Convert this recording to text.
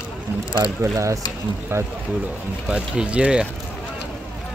1444 Hijriah.